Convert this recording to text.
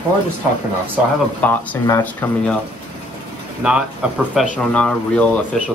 Well, I just talk enough. So I have a boxing match coming up. Not a professional, not a real official.